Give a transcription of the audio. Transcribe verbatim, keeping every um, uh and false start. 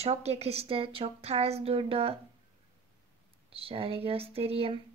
Çok yakıştı, çok tarz durdu. Şöyle göstereyim.